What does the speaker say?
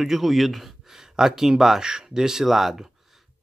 De ruído. Aqui embaixo, desse lado,